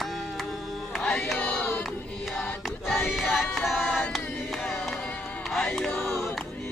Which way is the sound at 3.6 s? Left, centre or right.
Centre.